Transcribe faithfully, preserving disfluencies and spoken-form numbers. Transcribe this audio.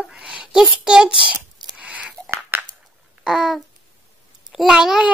ये sketch liner है।